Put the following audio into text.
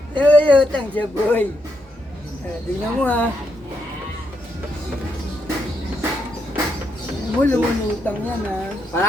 May utang siya, boy. Eh, tingnan mo ha. Mo lumulutang yan ha.